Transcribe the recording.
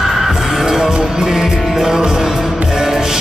We don't need no.